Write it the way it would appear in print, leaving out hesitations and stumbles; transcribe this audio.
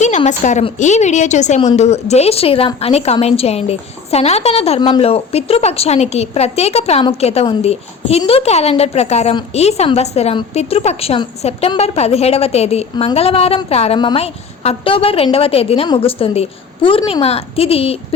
నమస్కారం. ఈ వీడియో చూసే ముందు జై శ్రీరామ్ అని కామెంట్ చేయండి. సనాతన ధర్మంలో పితృపక్షానికి ప్రత్యేక ప్రాముఖ్యత ఉంది. హిందూ క్యాలెండర్ ప్రకారం ఈ సంవత్సరం పితృపక్షం సెప్టెంబర్ 17వ తేదీ మంగళవారం ప్రారంభమై అక్టోబర్ 2వ తేదీన ముగుస్తుంది. పూర్ణిమ తిథి.